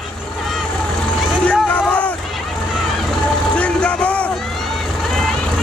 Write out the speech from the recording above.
জিন্দাবাদ, জিন্দাবাদ।